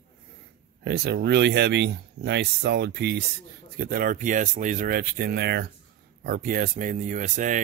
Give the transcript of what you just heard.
Okay, so really heavy, nice solid piece. It's got that RPS laser etched in there. RPS made in the USA.